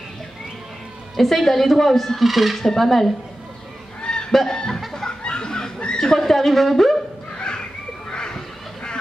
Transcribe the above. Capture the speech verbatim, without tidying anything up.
Essaye d'aller droit aussi, Kiko, ce serait pas mal. Bah, tu crois que t'es arrivé au bout?